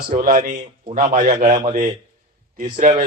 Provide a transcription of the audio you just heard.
ठेवला आणि पुन्हा माझ्या गळ्यामध्ये तिसऱ्या वेळेस.